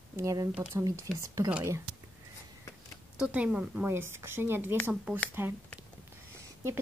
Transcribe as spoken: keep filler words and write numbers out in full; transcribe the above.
Nie wiem, po co mi dwie zbroje. Tutaj mam moje skrzynie, dwie są puste. Nie.